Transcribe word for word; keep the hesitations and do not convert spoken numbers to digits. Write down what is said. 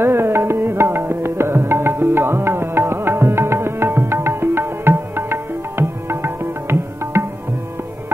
(no speech)